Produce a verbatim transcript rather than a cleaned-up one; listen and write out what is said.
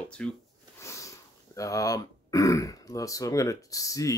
Too. Um, so I'm gonna see.